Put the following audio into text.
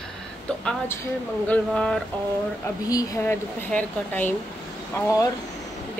तो आज है मंगलवार और अभी है दोपहर का टाइम और।